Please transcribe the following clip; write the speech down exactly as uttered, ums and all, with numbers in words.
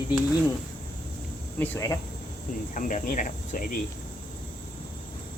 ดีๆยิ่ง ไม่สวยครับ ทำแบบนี้แหละครับ สวยดี